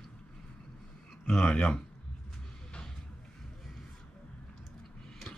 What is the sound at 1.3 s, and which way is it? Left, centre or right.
Speech, centre.